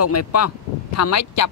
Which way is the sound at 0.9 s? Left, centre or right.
Left.